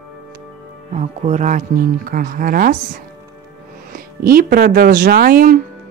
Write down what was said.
Аккуратненько. Раз. И продолжаем.